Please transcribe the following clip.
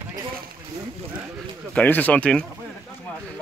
Can you say something?